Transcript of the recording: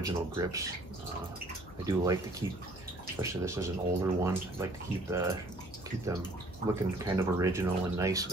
Original grips. I do like to keep, especially this is an older one, I like to keep them looking kind of original and nice.